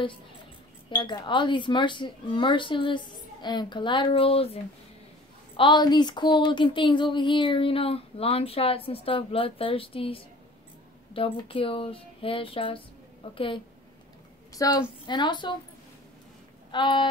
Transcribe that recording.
Yeah, I got all these merciless and collaterals and all these cool looking things over here, you know, long shots and stuff, bloodthirsties, double kills, headshots. Okay, so, and also,